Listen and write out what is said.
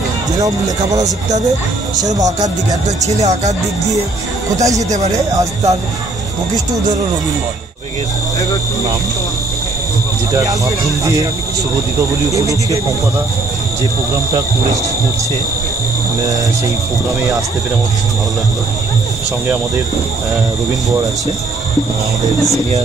যেরকম লেখাপড়া শিখতে হবে সেরকম আঁকার দিকে, একটা ছেলে আঁকার দিক দিয়ে কোথায় যেতে পারে, আজ তার প্রকৃষ্ট উদাহরণ রবীন বর। আবেগের নাম, যেটার মাধ্যম দিয়ে শুভ দীপাবলি উপলক্ষে পম্পাদা যে প্রোগ্রামটা করছে, সেই প্রোগ্রামে আসতে পেরে আমার ভীষণ ভালো লাগলো। সঙ্গে আমাদের রবীন বর আছে, আমাদের সিনিয়র।